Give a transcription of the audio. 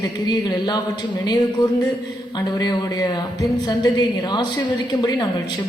கிரியைகள் எல்லாவற்றையும் நினைவு கூர்ந்து ஆண்டவரே, அவருடைய பின் சந்ததியை நீர் ஆசீர்வதிக்கும்படி நாங்கள்.